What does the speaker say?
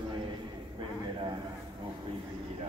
Ukwemera n'ukwizigira.